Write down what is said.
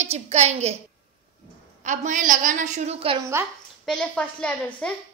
चिपकाएंगे। अब मैं लगाना शुरू करूंगा, पहले फर्स्ट लैडर से।